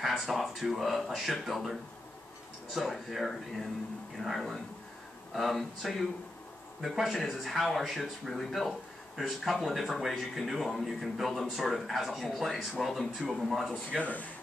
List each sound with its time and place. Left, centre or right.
0.3 s speech: centre
14.0 s speech: left